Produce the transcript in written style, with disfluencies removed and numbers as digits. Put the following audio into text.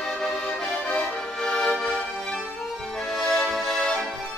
(no speech)